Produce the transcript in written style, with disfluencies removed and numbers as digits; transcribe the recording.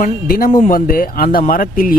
தினமும் வந்து அந்த மரத்தில்